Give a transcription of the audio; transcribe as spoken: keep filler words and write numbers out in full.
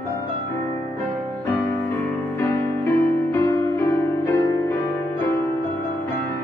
(no speech)